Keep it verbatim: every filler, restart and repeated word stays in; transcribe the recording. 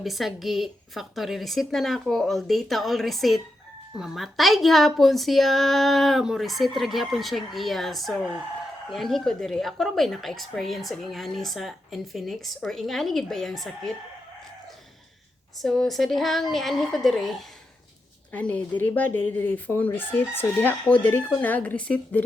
Bisag gi factory reset na nako, all data, all reset. Mamatay gihapon siya. Mo reset ra gihapon siya iya. So, nianhi ko diri. Ako ra ba'y naka-experience og ingani sa Infinix or ingani gid ba iyang sakit? So, sa dihang nianhi ko diri, ani diri ba diri diri phone reset. So diha ko diri ko nag-reset diri.